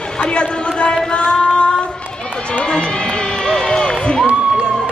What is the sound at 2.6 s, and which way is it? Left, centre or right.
Run, left.